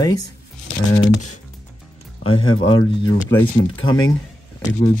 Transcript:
And I have already the replacement coming. It will